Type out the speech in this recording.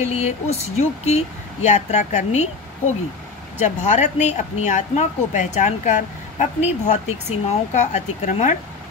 लिए उस युग की यात्रा करनी होगी जब भारत ने अपनी आत्मा को पहचानकर अपनी भौतिक सीमाओं का अतिक्रमण।